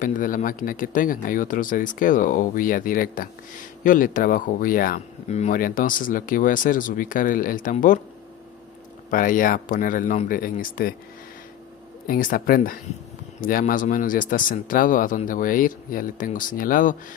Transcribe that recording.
Depende de la máquina que tengan, hay otros de disqueo o vía directa. Yo le trabajo vía memoria. Entonces lo que voy a hacer es ubicar el tambor para ya poner el nombre en esta prenda. Ya más o menos ya está centrado a donde voy a ir, ya le tengo señalado.